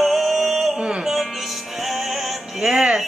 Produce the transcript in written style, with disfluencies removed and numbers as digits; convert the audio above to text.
Yes.